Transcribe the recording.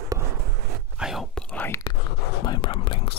I hope like my ramblings.